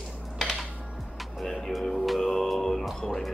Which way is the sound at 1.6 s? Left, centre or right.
Centre.